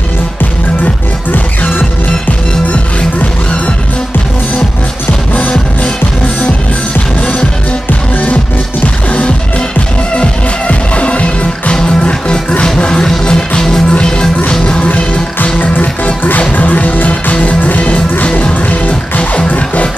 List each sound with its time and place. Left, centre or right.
0.8 s music: left
10.1 s music: left
11.7 s music: left
14.6 s music: left
15.6 s music: left
18.2 s music: left